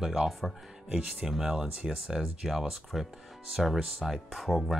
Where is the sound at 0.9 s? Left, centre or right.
Centre.